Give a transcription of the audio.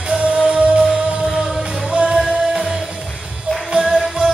Go your way.